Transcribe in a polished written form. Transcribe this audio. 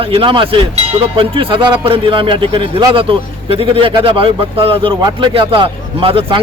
इनाम असेल तर तो 25,000पर्यंत इनाम या ठिकाणी दिला जातो. कधी कधी एखाद्या भाविक भक्ताला जर वाटलं की आता माझं चांगलं.